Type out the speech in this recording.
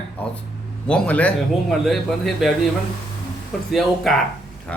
เอาห่วมกันเลย เออ ร่วมกันเลย เพิ่นเฮ็ดแบบนี้มันเสียโอกาส คร